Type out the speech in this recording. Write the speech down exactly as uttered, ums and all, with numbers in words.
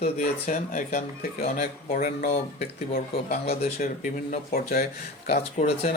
দিয়েছেন। এখান থেকে অনেক বরেণ্য ব্যক্তিবর্গ বাংলাদেশের বিভিন্ন পর্যায়ে কাজ করেছেন।